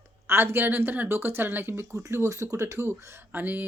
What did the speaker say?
आत गेल्यानंतर ना डोकं चाललं की मी कुठली वस्तू कुठं ठेवू आणि.